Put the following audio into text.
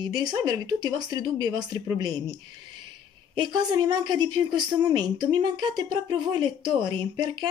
Risolvervi tutti i vostri dubbi e i vostri problemi. E cosa mi manca di più in questo momento? Mi mancate proprio voi lettori, perché?